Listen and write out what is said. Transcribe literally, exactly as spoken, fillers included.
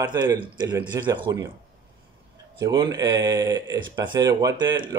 Parte del, del veintiséis de junio. Según eh, Spacerwater,